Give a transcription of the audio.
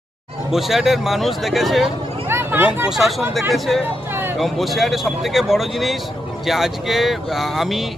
বসিরহাটের মানুষ দেখেছে এবং প্রশাসন দেখেছে, এবং বসিরহাটের সবথেকে বড় জিনিস যে আজকে আমি